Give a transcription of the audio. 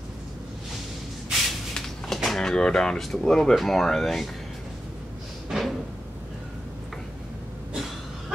I'm gonna go down just a little bit more, I think.